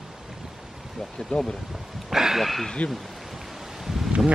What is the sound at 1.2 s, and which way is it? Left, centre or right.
Speech, centre.